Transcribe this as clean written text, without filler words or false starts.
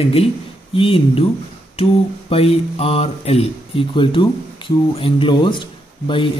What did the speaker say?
എങ്കിൽ E into 2 pi r L equal to Q enclosed by.